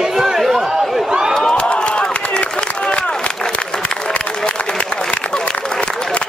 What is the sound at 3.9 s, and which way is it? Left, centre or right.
Applause, left.